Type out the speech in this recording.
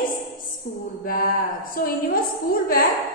School bag. So in your school bag,